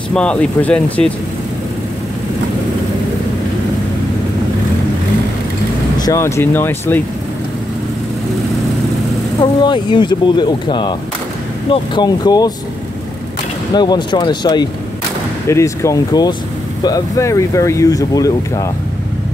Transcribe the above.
Smartly presented. Charging nicely. A right usable little car. Not concours. No one's trying to say it is concours, but a very, very usable little car.